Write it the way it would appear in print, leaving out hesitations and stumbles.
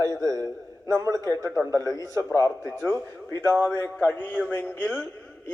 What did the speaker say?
അതായത് നമ്മൾ കേട്ടിട്ടുണ്ടല്ലോ, ഈശോ പ്രാർത്ഥിച്ചു, പിതാവെ കഴിയുമെങ്കിൽ.